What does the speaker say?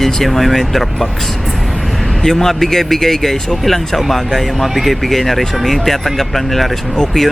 Agency, may Dropbox. Yung mga bigay-bigay guys, okay lang sa umaga. Yung mga bigay-bigay na resume, yung tinatanggap lang nila resume, okay yun.